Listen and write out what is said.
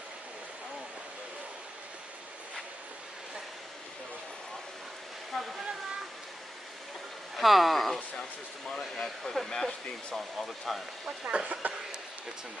Huh. Big old sound system on it, and I play the MASH theme song all the time. What's MASH? It's an